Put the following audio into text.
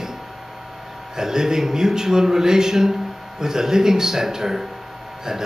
A living mutual relation with a living center and a